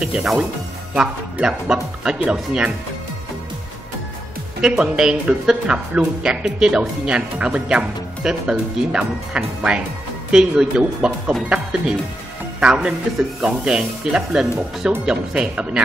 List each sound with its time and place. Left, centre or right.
0.0 s speech: centre
4.6 s speech: centre